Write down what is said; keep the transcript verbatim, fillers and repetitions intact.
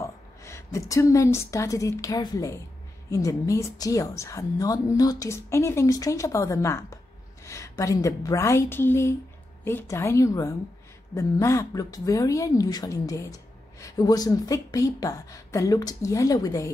The two men studied it carefully. In the mist, Giles had not noticed anything strange about the map. But in the brightly lit dining room, the map looked very unusual indeed. It was on thick paper that looked yellow with age.